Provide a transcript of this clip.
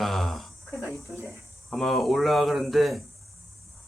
그러니까 이쁜데. 아마 올라가는데.